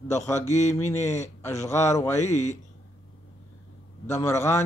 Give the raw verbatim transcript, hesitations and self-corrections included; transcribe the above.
د خوږې مینې اشغار غوایي، د مرغان.